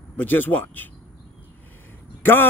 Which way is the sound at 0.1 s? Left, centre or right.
Left.